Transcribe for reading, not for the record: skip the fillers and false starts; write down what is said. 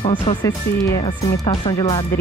Como se fosse essa imitação de ladrilho.